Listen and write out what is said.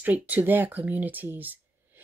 Straight to their communities.